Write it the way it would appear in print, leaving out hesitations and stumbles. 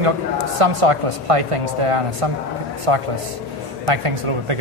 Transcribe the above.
Look, some cyclists play things down and some cyclists make things a little bit bigger.